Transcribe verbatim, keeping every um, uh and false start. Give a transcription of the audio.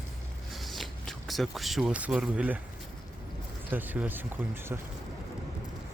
Çok güzel kuş yuvası var böyle. Serçeler için koymuşlar.